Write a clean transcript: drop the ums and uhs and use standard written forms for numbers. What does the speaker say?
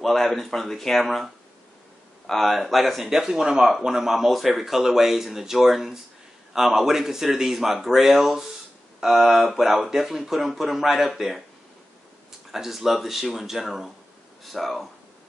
While I have it in front of the camera. Like I said, definitely one of my most favorite colorways in the Jordans. I wouldn't consider these my grails, but I would definitely put them right up there. I just love the shoe in general. So.